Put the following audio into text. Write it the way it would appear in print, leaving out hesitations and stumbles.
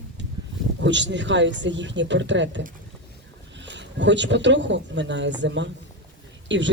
Хоч сміхаються їхні портрети, хоч потроху минає зима, і вже.